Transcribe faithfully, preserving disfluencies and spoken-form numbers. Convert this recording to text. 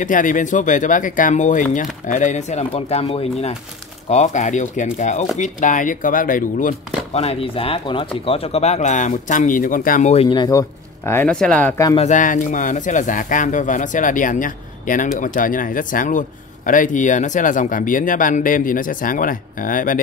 Tiếp theo thì bên shop về cho bác cái cam mô hình nhá. Đấy, đây nó sẽ là một con cam mô hình như này, có cả điều khiển cả ốc vít đai các bác đầy đủ luôn. Con này thì giá của nó chỉ có cho các bác là một trăm nghìn cho con cam mô hình như này thôi. Đấy, nó sẽ là camera nhưng mà nó sẽ là giả cam thôi và nó sẽ là đèn nhá, đèn năng lượng mặt trời như này rất sáng luôn. Ở đây thì nó sẽ là dòng cảm biến nhá, ban đêm thì nó sẽ sáng các bác này. Đấy, ban đêm.